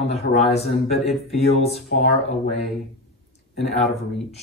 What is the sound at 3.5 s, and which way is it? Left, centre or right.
Speech, centre.